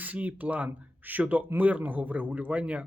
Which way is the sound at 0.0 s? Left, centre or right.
Right.